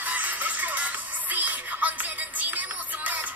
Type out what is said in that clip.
See, 언제든지 내 모습.